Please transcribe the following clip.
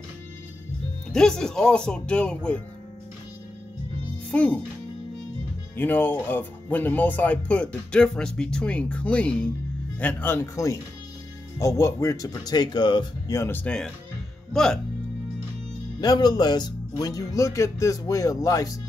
This is also dealing with food, you know, of when the Most High put the difference between clean and unclean, or what we're to partake of, you understand. But nevertheless, when you look at this way of life